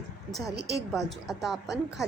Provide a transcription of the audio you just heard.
झाली एक बाजू. आता आपण खाली.